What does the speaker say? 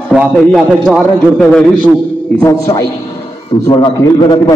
तो आते ही आते 4 रन जुड़ते हुए रिशु is on strike. दूसरा का खेल प्रगति पर।